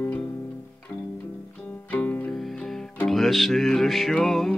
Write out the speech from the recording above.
Blessed assurance.